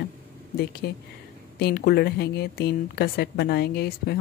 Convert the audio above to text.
देखिए 3 कुल्हड़ हैंगे, 3 का सेट बनाएंगे। इसमें।